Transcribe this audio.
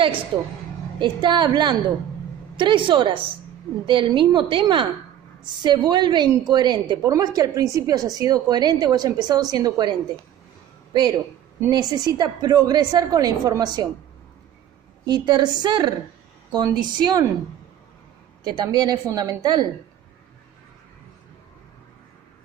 Texto está hablando 3 horas del mismo tema, se vuelve incoherente, por más que al principio haya sido coherente o haya empezado siendo coherente, pero necesita progresar con la información. Y tercer condición, que también es fundamental,